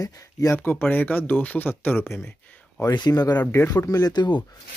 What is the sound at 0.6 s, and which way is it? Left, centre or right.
Speech, left.